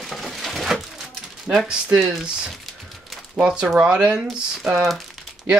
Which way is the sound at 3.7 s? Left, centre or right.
Centre.